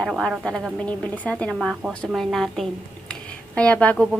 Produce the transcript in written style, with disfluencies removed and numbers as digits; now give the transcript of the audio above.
Araw-araw talagang binibili sa atin ng mga customer natin. Kaya bago